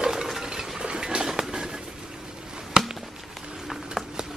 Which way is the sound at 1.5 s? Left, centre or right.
Right.